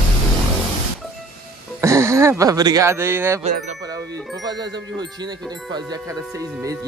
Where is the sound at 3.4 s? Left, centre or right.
Right.